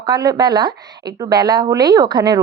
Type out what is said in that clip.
সকালবেলা একটু বেলা হলেই ওখানে।